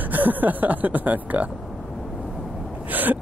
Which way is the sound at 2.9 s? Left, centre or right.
Right.